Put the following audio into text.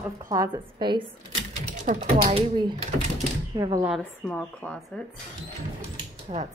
Of closet space for Kauai. We have a lot of small closets, so that's